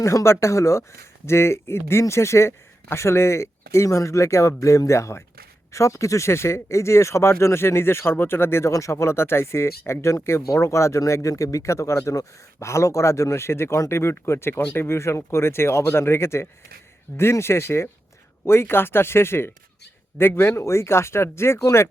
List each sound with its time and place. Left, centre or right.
0.0 s speech: left
8.7 s speech: left